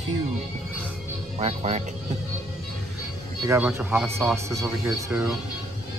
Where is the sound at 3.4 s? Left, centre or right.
Centre.